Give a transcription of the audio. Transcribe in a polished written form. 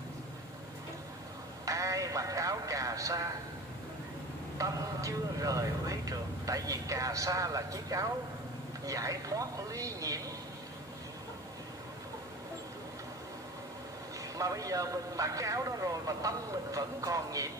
Ai mặc áo cà sa, tâm chưa rời uế trược. Tại vì cà sa là chiếc áo giải thoát ly nhiễm. Mà bây giờ mình mặc cái áo đó rồi mà tâm mình vẫn còn nhiễm.